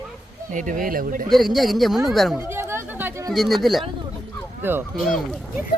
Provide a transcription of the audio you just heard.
நேற்று வேலை விட்டு. இங்கே இருக்கு, இங்கே இங்கே முன்னுக்கு பாருங்க. இங்கே இந்த இதில். இதோ. ம்.